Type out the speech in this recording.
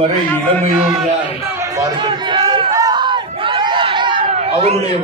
வரை இளமையோடு தான் பார்த்திருக்கின்றோம். அவருடைய.